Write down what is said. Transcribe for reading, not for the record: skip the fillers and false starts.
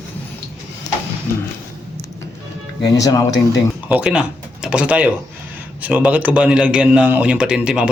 Ganyan siya mga kabutingting. Okay na. Tapos na tayo. So bakit ko ba nilagyan ng onion patinti mga